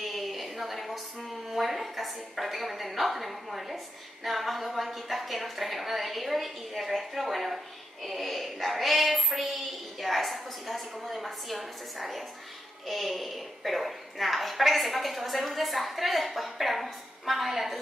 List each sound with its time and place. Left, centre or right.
0.0 s a woman's voice: centre